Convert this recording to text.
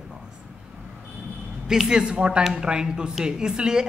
Loss. This is what I am trying to say. इसलिए।